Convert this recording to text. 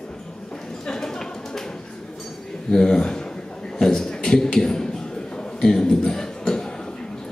Yeah, as kick him in the back.